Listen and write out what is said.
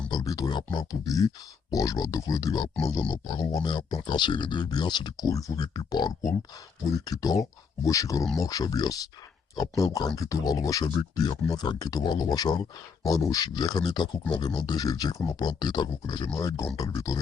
ঘন্টার ভিতরে আপনার প্রতি বশ বাধ্য করে দিবে, আপনার জন্য পাগল বানিয়ে আপনার কাছে এনে দেবে। বিয়াস, এটি খুবই খুবই একটি পাওয়ারফুল পরীক্ষিত বশীকরণ নকশা বিয়াস। আপনার কাঙ্ক্ষিত ভালোবাসার ব্যক্তি, আপনার কাঙ্ক্ষিত ভালোবাসার মানুষ যেখানেই থাকুক না কেন, দেশের যে কোনো প্রান্তে থাকুক না কেন, এক ঘন্টার ভিতরে।